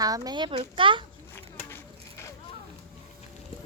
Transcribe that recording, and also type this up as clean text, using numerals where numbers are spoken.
다음에 해볼까?